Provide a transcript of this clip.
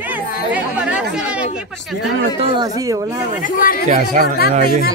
Metámoslo todo así de volada. ¿Qué hacen aquí?